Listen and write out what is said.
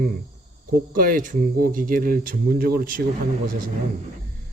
고가의 중고기계를 전문적으로 취급하는 곳에서는.